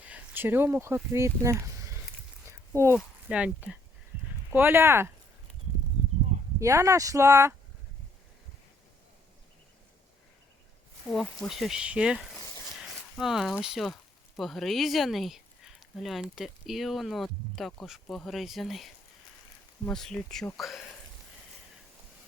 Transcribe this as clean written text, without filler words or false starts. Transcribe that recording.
Черемуха квітне. О, гляньте. Коля! Я нашла. О, ось ще. А, ось о, погризяний. Гляньте, і воно також погризяний маслючок.